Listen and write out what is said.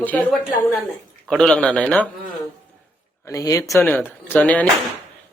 कडवट लागणार नाही. कडू लागणार नाही ना? आणि हे चणे आहेत. चणे आणि.